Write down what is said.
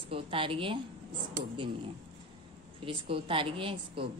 इसको उतारिए, इसको बिनिए, फिर इसको उतारिए, इसको।